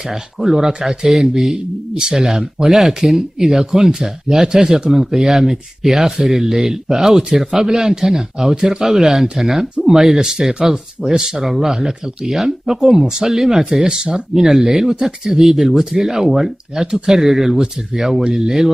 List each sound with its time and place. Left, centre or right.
0.0 s speech: centre